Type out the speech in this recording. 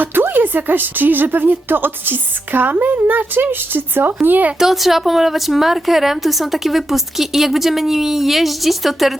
A tu jest jakaś, czyli że pewnie to odciskamy na czymś, czy co? Nie, to trzeba pomalować markerem, tu są takie wypustki i jak będziemy nimi jeździć, to te